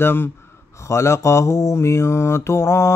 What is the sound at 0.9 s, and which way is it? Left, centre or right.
Mantra, left.